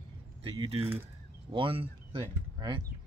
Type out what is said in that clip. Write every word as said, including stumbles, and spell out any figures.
That you do one thing, right?